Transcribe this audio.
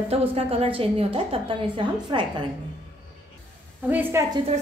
जब तक उसका कलर चेंज नहीं होता है तब तक इसे हम फ्राई करेंगे। अभी इसका अच्छी तरह।